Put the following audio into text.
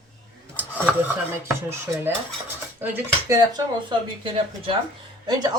Size göstermek için şöyle. Önce küçükleri yapacağım, ondan sonra büyükleri yapacağım. Önce.